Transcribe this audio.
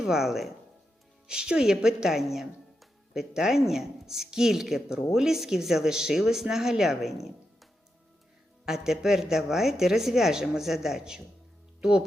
Що є питання? Питання, скільки пролісків залишилось на галявині? А тепер давайте розв'яжемо задачу. Тобто